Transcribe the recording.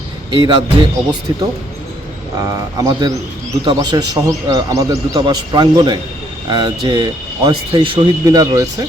এই রাজ্যে অবস্থিত। আমাদের দূতাবাস প্রাঙ্গণে যে অস্থায়ী শহীদ মিনার রয়েছে।